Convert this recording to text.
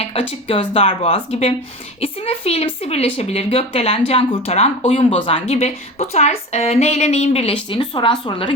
Açık göz, darboğaz gibi. İsimle fiilimsi birleşebilir. Gökdelen, can kurtaran, oyun bozan gibi. Bu tarz neyle neyin birleştiğini soran soruları.